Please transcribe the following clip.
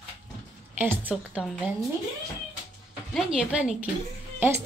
Ezt szoktam venni. Menjél, Beniki! Ezt.